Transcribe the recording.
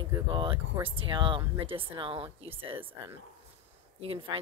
Google like horsetail medicinal uses, and you can find